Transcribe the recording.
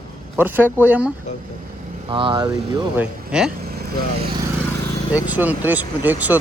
Perfect હોય એમાં. હા, આવી ગયો ભાઈ. હે, 130 100.